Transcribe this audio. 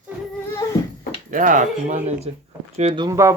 야, 그만해 이제. 주희 눈 봐.